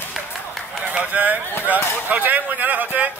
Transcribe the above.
換人球證，換人，球證換人啦，球證。